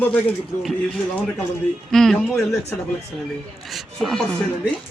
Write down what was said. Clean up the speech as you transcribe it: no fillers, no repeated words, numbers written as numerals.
Package ఇప్పుడు ఇది lavender colour ఉంది. M, L, XL, XXL అండి. సూపర్ సేల్ అండి.